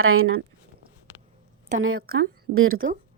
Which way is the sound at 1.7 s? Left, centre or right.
Right.